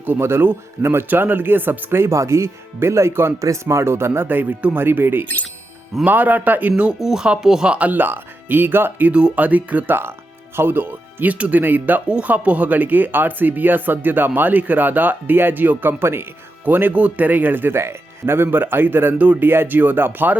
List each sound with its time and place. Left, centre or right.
0.0 s speech: right
3.3 s speech: right
7.0 s speech: centre; by 9.0 s right
9.0 s speech: right